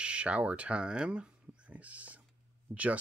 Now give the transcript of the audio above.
Shower Time. Nice. Just